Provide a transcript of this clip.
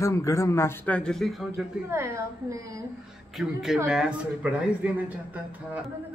गरम गरम नाश्ता है, जल्दी खाओ जल्दी। आपने क्योंकि मैं सरप्राइज देना चाहता था।